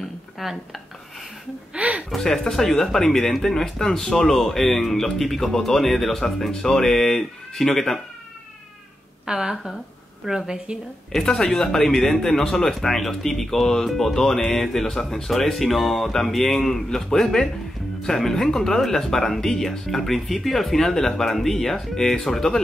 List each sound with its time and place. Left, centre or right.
1.8 s a sound: right
2.0 s speech: centre
9.2 s a woman's voice: right
11.1 s speech: centre